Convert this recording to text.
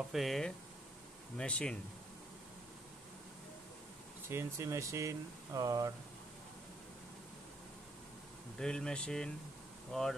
Of a machine, CNC machine or drill machine or